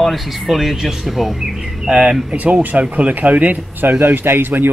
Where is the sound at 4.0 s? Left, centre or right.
Right.